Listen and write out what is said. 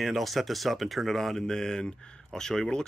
And I'll set this up and turn it on, and then I'll show you what it looks